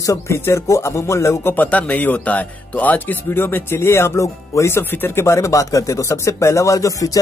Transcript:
सब फीचर को अमूमन लोगों को पता नहीं होता है। तो आज की इस वीडियो में चलिए हम लोग वही सब फीचर के बारे में बात करते हैं। तो सबसे पहला वाला जो फीचर